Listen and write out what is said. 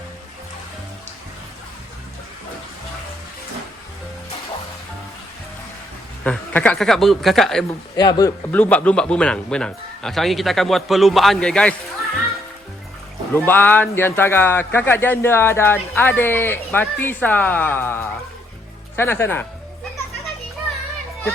Ha, kakak, ya, berlumba, berlumba, bermenang, menang. Ha, sekarang ini kita akan buat perlumbaan, guys. Perlumbaan di antara kakak Janda dan adik Batisa. Sana, sana.